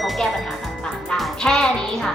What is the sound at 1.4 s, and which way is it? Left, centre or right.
Speech, centre.